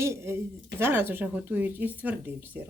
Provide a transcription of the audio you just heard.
І зараз вже готують із твердим сиром.